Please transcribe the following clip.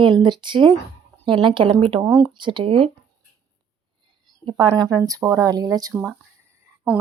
எழுந்திரிச்சு எல்லாம் கிளம்பிட்டோம் குளிச்சுட்டு. இங்கே பாருங்கள் ஃப்ரெண்ட்ஸ், போகிற வழியில் சும்மா.